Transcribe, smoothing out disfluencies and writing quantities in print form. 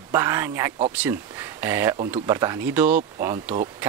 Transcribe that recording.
Banyak option untuk bertahan hidup, untuk